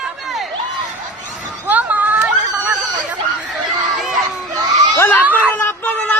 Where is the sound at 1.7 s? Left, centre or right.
Right.